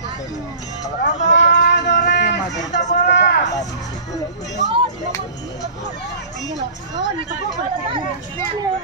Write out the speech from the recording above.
Come on, Ores, kita bola.